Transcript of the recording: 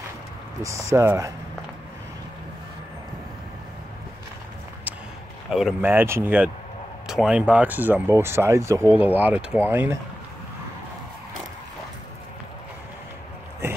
This, I would imagine you got twine boxes on both sides to hold a lot of twine.